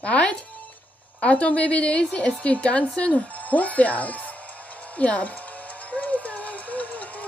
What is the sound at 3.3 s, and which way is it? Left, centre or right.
Music, left.